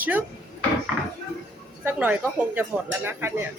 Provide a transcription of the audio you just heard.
ชึบ สักหน่อยก็คงจะหมดแล้วนะคะเนี่ย